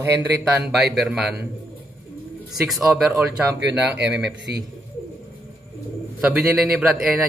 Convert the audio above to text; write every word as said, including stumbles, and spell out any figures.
Henry Tan Biberman, six overall champion ng M M F C. So binili ni Brad Enan.